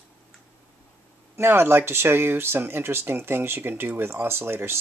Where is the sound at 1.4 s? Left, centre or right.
Right.